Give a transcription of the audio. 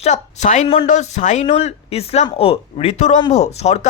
Shahin মণ্ডল, Shahinul ইসলাম ও ঋতুরম্ভ সরকার।